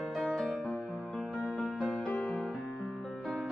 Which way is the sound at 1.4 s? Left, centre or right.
Right.